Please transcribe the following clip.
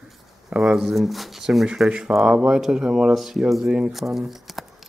Aber sind ziemlich schlecht verarbeitet, wenn man das hier sehen kann.